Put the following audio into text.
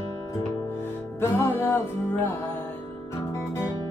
Boat of ride.